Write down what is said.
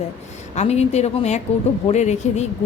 আমি কিন্তু এরকম এক কৌটো ভরে রেখে দিই।